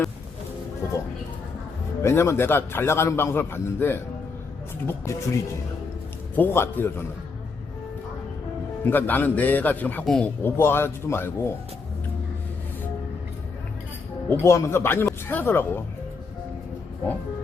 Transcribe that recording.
그거. 왜냐면 내가 잘 나가는 방송을 봤는데 뭐 줄이지. 그거 같아요, 저는. 그러니까 나는 내가 지금 하고 오버하지도 말고 오버하면서 많이 체하더라고. 어?